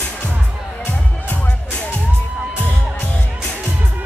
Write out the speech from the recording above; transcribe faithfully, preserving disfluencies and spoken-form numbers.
Yeah, that's what she wore for the U K competition, I think.